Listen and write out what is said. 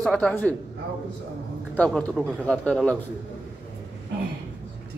Socotaa Xuseen, kitaabka horta dhulka ka qaad, khayr Allah ku siiyo.